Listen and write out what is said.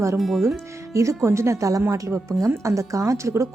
வரும்போதும் இது கொஞ்சம் நான் தலைமாட்டில் வைப்பேங்க. அந்த காய்ச்சல் கூட.